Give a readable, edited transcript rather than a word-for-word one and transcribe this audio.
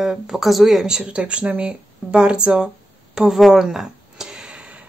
Pokazuje mi się tutaj przynajmniej bardzo powolne.